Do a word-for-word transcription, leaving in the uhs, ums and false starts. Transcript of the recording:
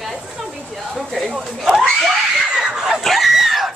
Guys, it's no big deal. Okay. Oh, okay.